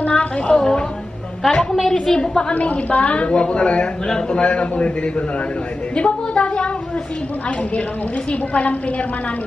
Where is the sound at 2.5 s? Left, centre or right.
Left.